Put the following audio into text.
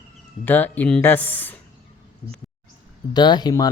The Indus, the Himalaya.